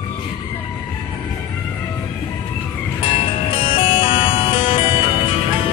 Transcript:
(no speech)